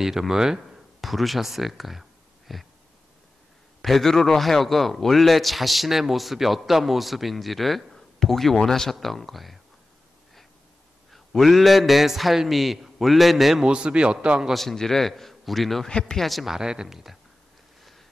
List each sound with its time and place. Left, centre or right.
0.0 s speech: centre
1.0 s speech: centre
3.8 s a man's voice: centre
11.1 s a man's voice: centre
13.7 s a man's voice: centre
14.5 s a man's voice: centre
15.9 s speech: centre
16.2 s a man's voice: centre
16.5 s speech: centre